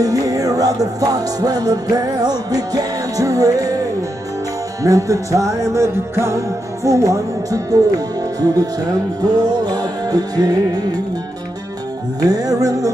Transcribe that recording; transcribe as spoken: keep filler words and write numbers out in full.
Year of the fox, when the bell began to ring, meant the time had come for one to go to the temple of the king. There in the